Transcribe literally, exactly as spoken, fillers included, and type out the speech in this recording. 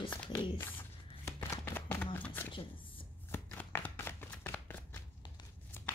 Please. Capricorn love messages.